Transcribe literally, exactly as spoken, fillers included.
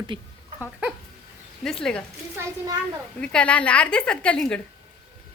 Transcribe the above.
हो का? दिसले का? दिसायची नाही अंधारात. विकायला आणले. अरे, दिसतात कलिंगड.